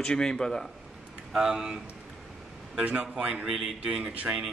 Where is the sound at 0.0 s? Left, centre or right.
Centre.